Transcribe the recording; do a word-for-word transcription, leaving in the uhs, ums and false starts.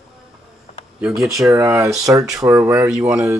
You'll get your uh, search for wherever you want to.